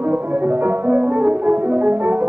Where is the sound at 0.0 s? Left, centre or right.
Right.